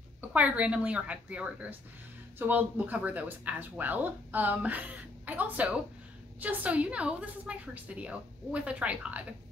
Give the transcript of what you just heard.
Acquired randomly or had pre-orders. So we'll cover those as well. I also, just so you know, this is my first video with a tripod.